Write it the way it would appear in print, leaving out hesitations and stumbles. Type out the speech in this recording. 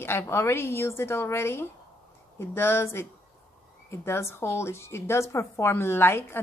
I've already used it already. It does hold, it does perform like a